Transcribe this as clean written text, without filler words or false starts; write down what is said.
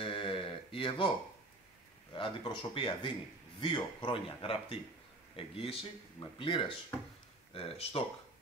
Η εδώ αντιπροσωπεία δίνει 2 χρόνια γραπτή εγγύηση με πλήρες στόκ.